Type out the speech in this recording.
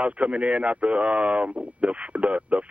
Coming in after the